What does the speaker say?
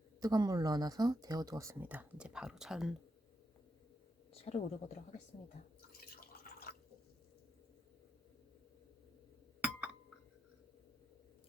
뜨거운 물을 넣어놔서 데워두었습니다. 이제 바로 차를 우려보도록 하겠습니다.